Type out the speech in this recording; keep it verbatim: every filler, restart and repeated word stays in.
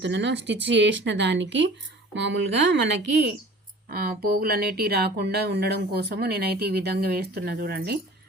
Stitch చేసిన దానికి మామూలుగా మనకి పోగులు అనేటివి రాకుండా ఉండడం కోసము నేనైతే ఈ విధంగా వేస్తున్నా చూడండి.